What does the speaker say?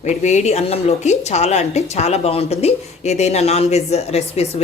వేడి వేడి అన్నంలోకి చాలా అంటే చాలా బాగుంటుంది. ఏదైనా non veg recipes.